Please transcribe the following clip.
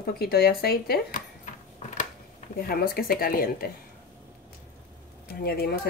Un poquito de aceite y dejamos que se caliente. Añadimos